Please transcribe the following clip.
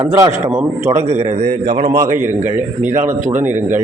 சந்திராஷ்டமம் தொடங்குகிறது. கவனமாக இருங்கள், நிதானத்துடன் இருங்கள்.